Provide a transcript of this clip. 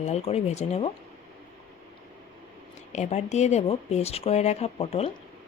লাল করে ভেজে নেব। এবার দিয়ে দেব পেস্ট করে রাখা পটল।